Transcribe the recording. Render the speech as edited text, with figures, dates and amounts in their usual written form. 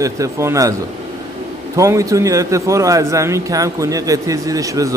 ارتفاع نذار. تا می‌تونی ارتفاع رو از زمین کم کنی، یه قطعه زیرش بذار.